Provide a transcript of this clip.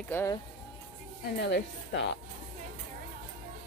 Another stop.